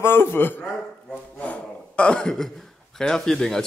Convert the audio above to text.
Boven. Oh. Ga jij even je ding uit.